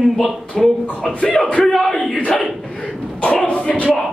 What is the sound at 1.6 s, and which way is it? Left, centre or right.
Yell, centre.